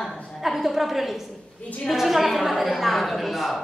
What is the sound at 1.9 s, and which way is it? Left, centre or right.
A woman's voice, centre.